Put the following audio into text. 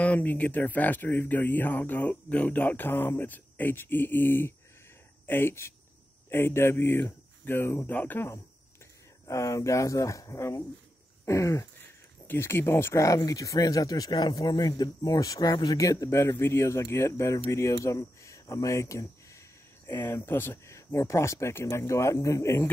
You can get there faster if you go to yeehawgo.com. It's HEEHAWgo.com. Guys, just keep on subscribing. Get your friends out there subscribing for me. The more subscribers I get, the better videos I get, better videos I make, and plus more prospecting. I can go out and